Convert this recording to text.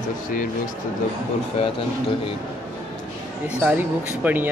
Tafsir books, Tadabbur, Fath and Tawheed. ये सारी books पढ़ी हैं।